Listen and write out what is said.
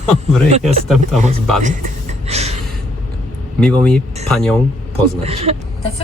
Dobry, jestem Thomas Babik. Miło mi panią poznać.